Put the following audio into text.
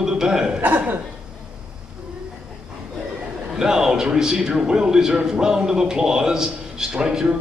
The bag. Now, to receive your well-deserved round of applause, strike your